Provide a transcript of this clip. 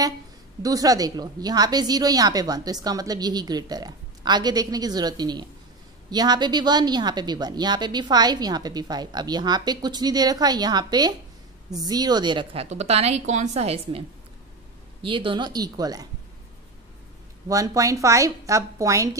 है। दूसरा देख लो, यहाँ पे 0 यहाँ पे 1, तो इसका मतलब यही ग्रेटर है, आगे देखने की जरूरत ही नहीं है। यहाँ पे भी 1, यहाँ पे भी 1, यहाँ पे भी 5, यहाँ पे भी 5। अब यहाँ पे कुछ नहीं दे रखा, यहाँ पे 0 दे रखा है, तो बताना है कि कौन सा है इसमें, ये दोनों इक्वल है। 1.5, अब पॉइंट।